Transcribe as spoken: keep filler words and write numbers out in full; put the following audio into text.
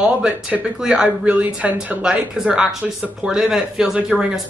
But typically I really tend to like because they're actually supportive and it feels like you're wearing a